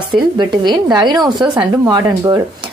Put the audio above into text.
Fossil between dinosaurs and modern bird.